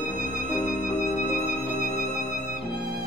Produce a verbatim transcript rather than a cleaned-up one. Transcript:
(no speech)